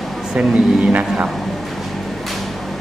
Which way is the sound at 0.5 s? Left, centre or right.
Right.